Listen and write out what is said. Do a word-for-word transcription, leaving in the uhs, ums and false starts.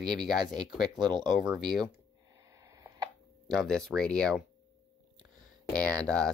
Give you guys a quick little overview of this radio and uh,